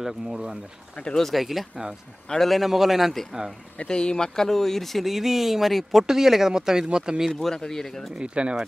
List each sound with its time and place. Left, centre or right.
0.0 s speech: centre
1.3 s speech: centre
3.7 s speech: left
4.4 s speech: centre
7.3 s speech: centre
8.2 s speech: right